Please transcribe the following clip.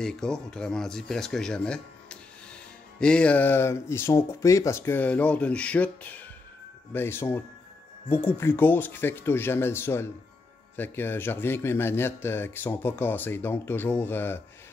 Des cas, autrement dit, presque jamais. Et ils sont coupés parce que lors d'une chute, ben, ils sont beaucoup plus courts, ce qui fait qu'ils ne touchent jamais le sol. Fait que je reviens avec mes manettes qui ne sont pas cassées. Donc, toujours.